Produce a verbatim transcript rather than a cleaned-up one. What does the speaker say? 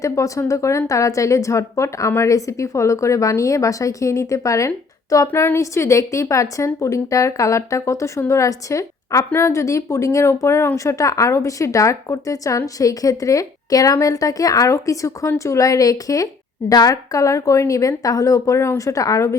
পছন্দ করেন তারা চাইলে ঝটপট আমার রেসিপি ফলো করে বানিয়ে বাসায় খেয়ে নিতে পারেন। তো আপনারা নিশ্চয়ই দেখতেই পারছেন পুডিংটার কালারটা কত সুন্দর আসছে। আপনারা যদি পুডিংয়ের ওপরের অংশটা আরও বেশি ডার্ক করতে চান, সেই ক্ষেত্রে ক্যারামেলটাকে আরও কিছুক্ষণ চুলায় রেখে ডার্ক কালার করে নেবেন, তাহলে ওপরের অংশটা আরও বেশি।